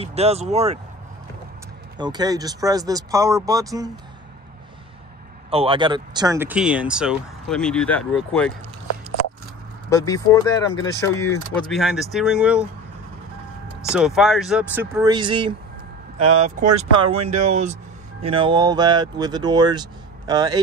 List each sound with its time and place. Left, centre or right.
0.0 s speech: right
2.0 s speech: centre
5.5 s speech: centre
9.8 s speech: centre
13.9 s speech: centre